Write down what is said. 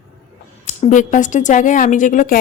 ব্রেকফাস্টের জায়গায় আমি যেগুলো